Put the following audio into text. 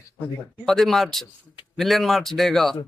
10 March million March డేగా.